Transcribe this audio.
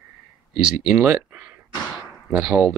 is the inlet. And that hole